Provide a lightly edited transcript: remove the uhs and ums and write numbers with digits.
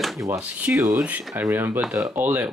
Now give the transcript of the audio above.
It was huge. I remember the OLED